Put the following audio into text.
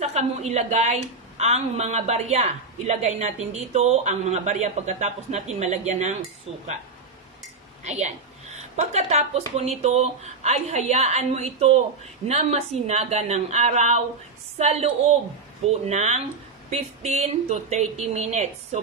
Saka mo ilagay ang mga barya. Ilagay natin dito ang mga barya pagkatapos natin malagyan ng suka. Ayan. Pagkatapos po nito ay hayaan mo ito na masinaga ng araw sa loob po ng 15 to 30 minutes. So,